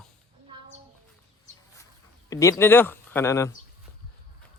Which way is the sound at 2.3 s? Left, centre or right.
Centre.